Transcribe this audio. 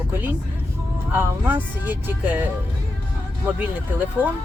Поколінь. А у нас є тільки мобільний телефон.